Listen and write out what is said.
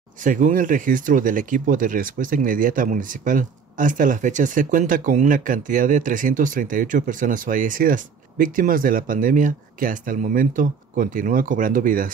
Según el registro del equipo de respuesta inmediata municipal, hasta la fecha se cuenta con una cantidad de 338 personas fallecidas, víctimas de la pandemia que hasta el momento continúa cobrando vidas.